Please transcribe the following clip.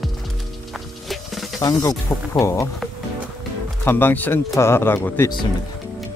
쌍곡폭포 탐방센터라고 되어 있습니다.